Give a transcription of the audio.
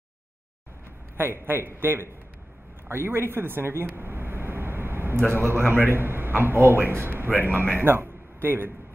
Hey, David. Are you ready for this interview? Doesn't look like I'm ready. I'm always ready, my man. No, David.